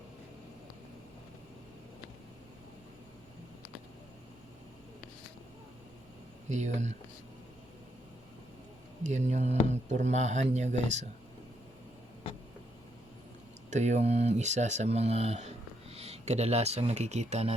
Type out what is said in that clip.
Yun. Yan yung pormahan niya, guys. Oh. Ito yung isa sa mga kadalasang nakikita natin.